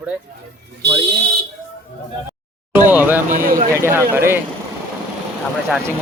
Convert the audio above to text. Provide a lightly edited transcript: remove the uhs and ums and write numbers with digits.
આપણે મળીએ. તો હવે અમે હેડે હા ઘરે. આપણે ચાર્જિંગ.